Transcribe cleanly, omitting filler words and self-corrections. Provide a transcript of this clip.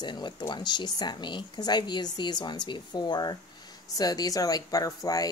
In with the ones she sent me, because I've used these ones before. So these are like butterfly.